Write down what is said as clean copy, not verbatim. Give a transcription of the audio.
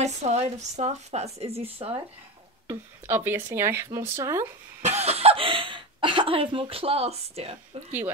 My side of stuff, that's Izzy's side. Obviously, I have more style. I have more class, dear. You.